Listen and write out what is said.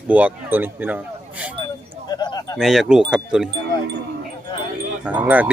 บวกตัวนี้พี่น้อง แม่อยากลูกครับตัวนี้ หางลาก